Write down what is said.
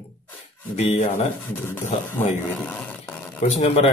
B ആണ് ബുദ്ധ Mayuri. Question number.